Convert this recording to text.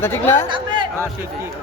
ঠিক না? হ্যাঁ, ঠিক।